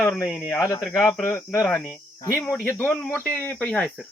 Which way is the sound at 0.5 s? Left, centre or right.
Left.